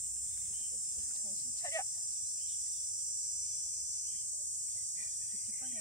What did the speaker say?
정신 차려.